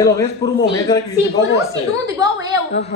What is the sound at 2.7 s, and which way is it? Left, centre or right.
Speech, left.